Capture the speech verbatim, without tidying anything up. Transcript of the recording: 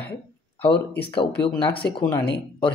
है और इसका उपयोग नाक से खून आने और।